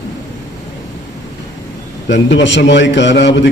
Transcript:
2 വർഷമായി കാലാവധി.